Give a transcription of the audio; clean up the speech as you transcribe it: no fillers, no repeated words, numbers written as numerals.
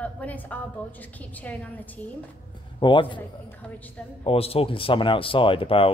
When it's our ball, just keep cheering on the team. Well, encourage them. I was talking to someone outside about.